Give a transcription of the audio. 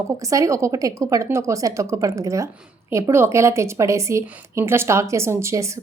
ఒక్కొక్కసారి ఒక్కొక్కటి ఎక్కువ పడుతుంది, ఒక్కొక్కసారి తక్కువ పడుతుంది కదా. ఎప్పుడు ఒకేలా తెచ్చి పడేసి ఇంట్లో స్టాక్ చేసి ఉంచేసి.